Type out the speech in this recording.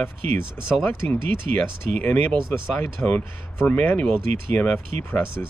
Keys. Selecting DTST enables the side tone for manual DTMF key presses.